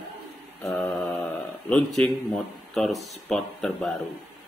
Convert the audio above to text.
launching motor sport terbaru.